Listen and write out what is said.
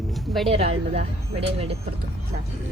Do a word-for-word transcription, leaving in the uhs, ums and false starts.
ഇവിടെ ഒരാളുള്ളതാ, ഇവിടെ ഇവിടെ ഇപ്പുറത്തും. ദാ.